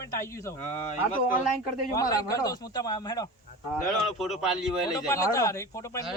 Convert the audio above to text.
આવી ગયું છે. હા, તો ઓનલાઈન કરી દેજો મારા. હેડો. ઓનલાઈન કરી દઉં છું તમારે, હેડો. હા. લેડો, ફોટો પાડી લેવાય લઈ જાય. ફોટો પાડી લે તમારે, એક ફોટો પાડી.